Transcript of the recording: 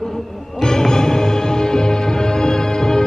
Oo.